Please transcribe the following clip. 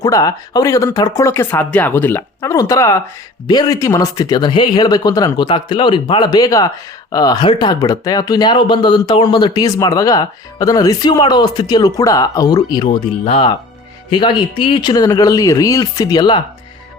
ಕೂಡ ಅವರಿಗೆ ಅದನ್ನು ತಡ್ಕೊಳ್ಳೋಕೆ ಸಾಧ್ಯ ಆಗೋದಿಲ್ಲ. ಅಂದರೆ ಒಂಥರ ಬೇರೆ ರೀತಿ ಮನಸ್ಥಿತಿ, ಅದನ್ನು ಹೇಗೆ ಹೇಳಬೇಕು ಅಂತ ನನಗೆ ಗೊತ್ತಾಗ್ತಿಲ್ಲ. ಅವ್ರಿಗೆ ಭಾಳ ಬೇಗ ಹರ್ಟ್ ಆಗಿಬಿಡುತ್ತೆ. ಅಥವಾ ಇನ್ಯಾರೋ ಬಂದು ಅದನ್ನು ತೊಗೊಂಡು ಬಂದು ಟೀಸ್ ಮಾಡಿದಾಗ ಅದನ್ನು ರಿಸೀವ್ ಮಾಡೋ ಸ್ಥಿತಿಯಲ್ಲೂ ಕೂಡ ಅವರು ಇರೋದಿಲ್ಲ. ಹೀಗಾಗಿ ಇತ್ತೀಚಿನ ದಿನಗಳಲ್ಲಿ ರೀಲ್ಸ್ ಇದೆಯಲ್ಲ.